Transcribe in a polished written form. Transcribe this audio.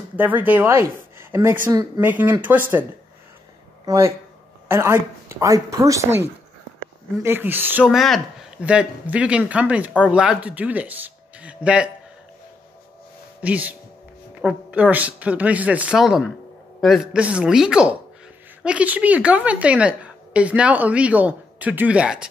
everyday life and making him twisted. Like, and I personally make me so mad that video game companies are allowed to do this. That these or places that sell them, that this is legal. Like, it should be a government thing that is now illegal to do that.